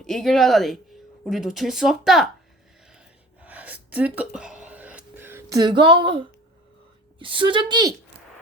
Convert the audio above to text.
이결하다니 우리 놓칠 수 없다. 뜨거운 수증기.